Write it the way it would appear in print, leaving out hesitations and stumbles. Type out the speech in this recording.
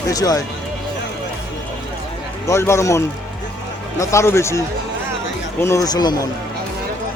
বেশি হয়, 10-12 মন না তারও বেশি, 15-16 মন।